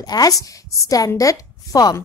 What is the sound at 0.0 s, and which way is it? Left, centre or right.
A woman's voice, left.